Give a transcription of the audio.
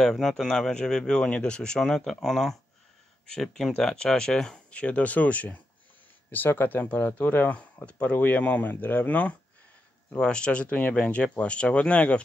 Drewno to nawet żeby było niedosuszone, to ono w szybkim czasie się dosuszy. Wysoka temperatura odparuje moment drewno, zwłaszcza że tu nie będzie płaszcza wodnego.